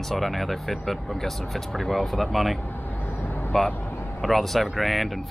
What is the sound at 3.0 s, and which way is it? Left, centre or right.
Vehicle, left.